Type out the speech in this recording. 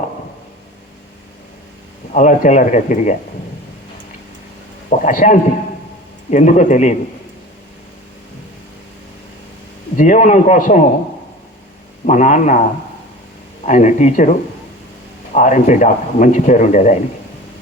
అలా చిల్లరగా తిరిగా. ఒక అశాంతి ఎందుకో తెలియదు. జీవనం కోసం మా నాన్న, ఆయన teacher, RMP doctor, మంచి పేరు ఉండేది ఆయనకి.